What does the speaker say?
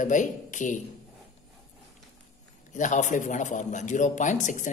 By K. இது half லைஃப்க்கான formula. 0.6.